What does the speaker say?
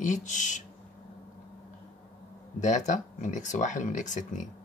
Each data من x1 ومن x2.